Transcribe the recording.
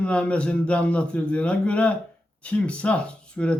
Namesinde anlatıldığına göre timsah.